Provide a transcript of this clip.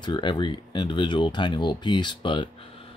Through every individual tiny little piece, but